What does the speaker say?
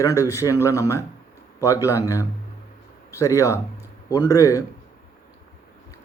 இரண்டு விஷயங்களை நம்ம பார்க்கலாங்க. சரியா? ஒன்று,